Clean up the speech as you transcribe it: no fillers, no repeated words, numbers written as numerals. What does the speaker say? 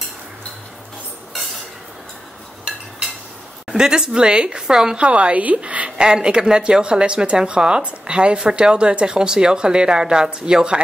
Dit is Blake from Hawaii. En ik heb net yogales met hem gehad. Hij vertelde tegen onze yogaleraar dat yoga